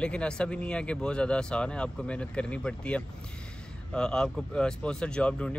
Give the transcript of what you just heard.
लेकिन ऐसा भी नहीं है कि बहुत ज़्यादा आसान है, आपको मेहनत करनी पड़ती है, आपको स्पॉन्सर जॉब ढूंढनी।